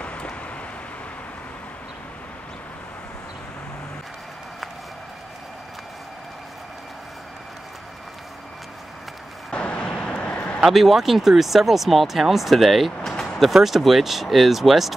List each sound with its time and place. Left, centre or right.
0.0 s vehicle: left
9.5 s vehicle: centre
10.6 s speech: centre